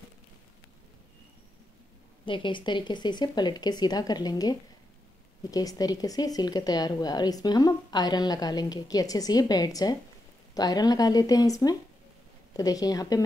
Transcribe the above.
देखिए इस तरीके से इसे पलट के सीधा कर लेंगे। देखिए इस तरीके से सिल के तैयार हुआ है। और इसमें हम अब आयरन लगा लेंगे कि अच्छे से ये बैठ जाए। तो आयरन लगा लेते हैं इसमें। तो देखिए यहाँ पे।